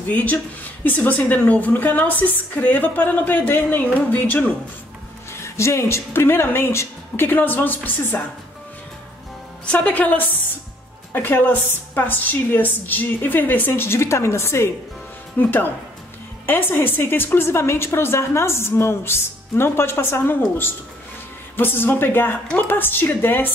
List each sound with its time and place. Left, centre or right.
0.1 s a woman's voice: centre
5.3 s a woman's voice: left
9.7 s a woman's voice: centre